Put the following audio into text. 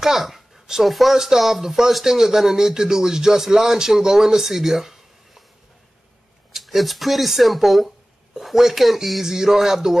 So first off, the first thing you're going to need to do is just launch and go into Cydia. It's pretty simple, quick and easy. You don't have to